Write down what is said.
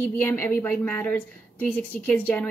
EBM, Every Bite Matters, 360 Kids, January.